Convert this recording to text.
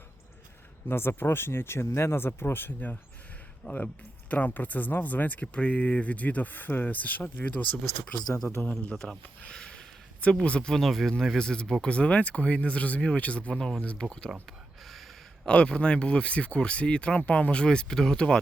На запрошення чи не на запрошення, але Трамп про це знав. Зеленський відвідав США, відвідав особисто президента Дональда Трампа. Це був запланований візит з боку Зеленського і незрозуміло, чи запланований з боку Трампа. Але принаймні були всі в курсі. І Трамп мав можливість підготувати.